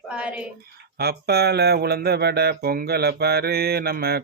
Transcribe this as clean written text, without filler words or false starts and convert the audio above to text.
பாரு. அப்பால உளுந்த வடை பொங்கலை பாரு, நம்ம.